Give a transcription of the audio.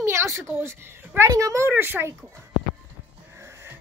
Meowscles riding a motorcycle.